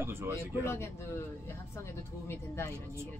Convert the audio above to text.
도 좋아지게 하고. 콜라겐도 합성에도 도움이 된다 이런 그렇죠. 얘기를.